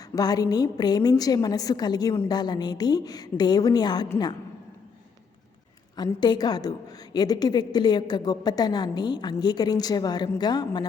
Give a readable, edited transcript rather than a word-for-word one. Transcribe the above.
వారిని ప్రేమించే మనస్సు కలిగి ఉండాలనేది దేవుని ఆజ్ఞ. అంతేకాదు, ఎదుటి వ్యక్తుల యొక్క గొప్పతనాన్ని అంగీకరించే వారంగా మనం.